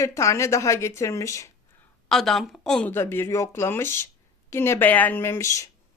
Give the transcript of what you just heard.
Bir tane daha getirmiş. Adam onu da bir yoklamış, yine beğenmemiş.